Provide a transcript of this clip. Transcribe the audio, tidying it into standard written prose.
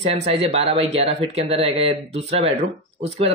Same size है, 12 by 11 feet के अंदर रहेगा ये दूसरा बेडरूम। उसके बाद।